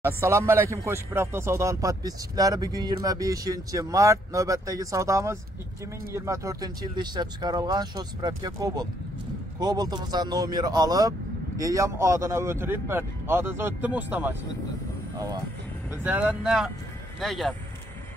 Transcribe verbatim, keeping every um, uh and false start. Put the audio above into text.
Assalomu alaykum Qo'shko'pir avtosavdoning podpischiklari. Bugun yigirma beshinchi mart, navbatdagi savdomiz ikki ming yigirma to'rtinchi yilda ishlab chiqarilgan shu spravka Cobalt. Cobaltimizga nomer olib, Eyam adına o'tirib berdik. Adınız o'tdimi ustamachi? Ava. Bizlardan ne ne gap?